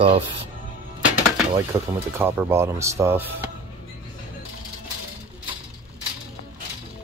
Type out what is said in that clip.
Stuff. I like cooking with the copper bottom stuff.